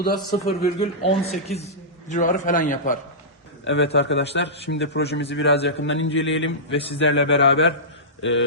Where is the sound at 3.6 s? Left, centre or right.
Left.